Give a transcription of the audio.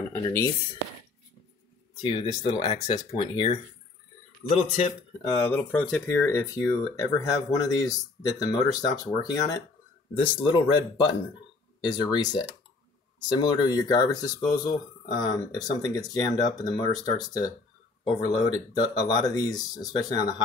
Underneath to this little access point here. Little tip, little pro tip here, if you ever have one of these that the motor stops working on it, this little red button is a reset. Similar to your garbage disposal, if something gets jammed up and the motor starts to overload, a lot of these, especially on the